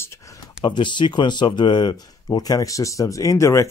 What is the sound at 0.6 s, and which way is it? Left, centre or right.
Speech, left.